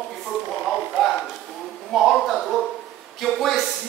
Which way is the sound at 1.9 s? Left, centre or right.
Centre.